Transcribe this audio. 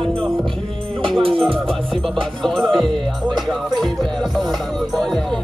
Спасибо, Базомби, Underground Keeper, Султан Поле.